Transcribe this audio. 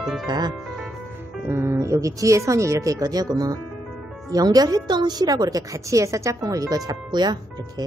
우리가 여기 뒤에 선이 이렇게 있거든요. 그러면 연결했던 실하고 이렇게 같이 해서 짝꿍을 이거 잡고요. 이렇게.